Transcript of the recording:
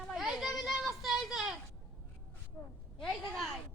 এই যে বিলের বাচ্চা, এই যে। এই যে গাই।